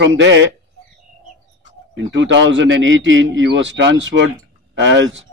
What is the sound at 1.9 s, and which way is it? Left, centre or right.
A man's voice, right.